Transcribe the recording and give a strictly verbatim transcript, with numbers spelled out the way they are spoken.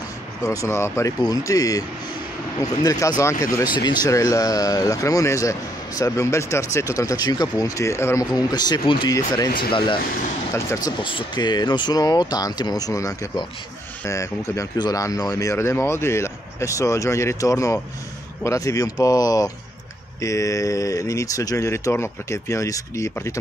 Loro sono a pari punti. Comunque, nel caso anche dovesse vincere il, la Cremonese, sarebbe un bel terzetto trentacinque punti e avremo comunque sei punti di differenza dal, dal terzo posto, che non sono tanti ma non sono neanche pochi. Eh, comunque abbiamo chiuso l'anno nel migliore dei modi. Adesso il giorno di ritorno, guardatevi un po' eh, l'inizio del giorno di ritorno, perché è pieno di, di partite.